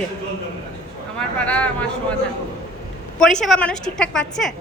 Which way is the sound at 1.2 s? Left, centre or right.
Centre.